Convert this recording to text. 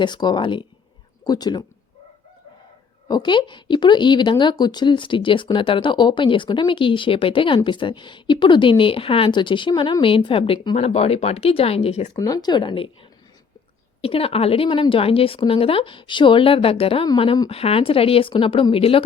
చేసుకోవాలి కుచ్చులు. ఓకే, ఇప్పుడు ఈ విధంగా కుచ్చులు స్టిచ్ చేసుకున్న తర్వాత ఓపెన్ చేసుకుంటే మీకు ఈ షేప్ అయితే కనిపిస్తుంది. ఇప్పుడు దీన్ని హ్యాండ్స్ వచ్చేసి మనం మెయిన్ ఫ్యాబ్రిక్ మన బాడీ పార్ట్కి జాయిన్ చేసేసుకున్నాం. చూడండి, ఇక్కడ ఆల్రెడీ మనం జాయిన్ చేసుకున్నాం కదా. షోల్డర్ దగ్గర మనం హ్యాండ్స్ రెడీ చేసుకున్నప్పుడు మిడిల్లో.